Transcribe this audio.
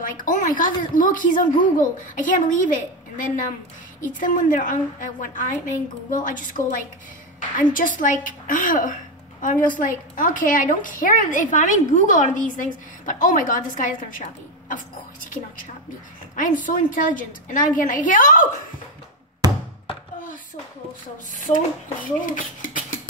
Like, oh my god, look, he's on Google. I can't believe it. And then each time when they're on, when I'm in Google, I just go like, I'm just like, oh. I'm just like, okay, I don't care if I'm in Google on these things, but oh my god, this guy is gonna trap me. Of course he cannot trap me. I am so intelligent, and I'm gonna, oh! Oh, so close, so close.